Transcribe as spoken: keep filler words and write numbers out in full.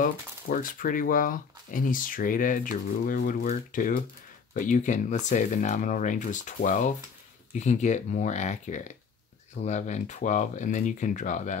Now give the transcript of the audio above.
Works pretty well. Any straight edge, a ruler would work too. But you can, let's say the nominal range was twelve, you can get more accurate, eleven, twelve, and then you can draw that.